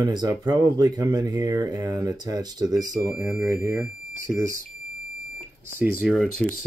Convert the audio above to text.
Is I'll probably come in here and attach to this little end right here. See this C026?